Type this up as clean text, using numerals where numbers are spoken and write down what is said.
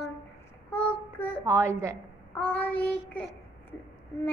Hook. All the. All.